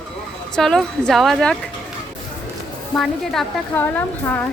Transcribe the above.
চলো যাওয়া যাক। মানিকে ডাবটা খাওয়ালাম, আর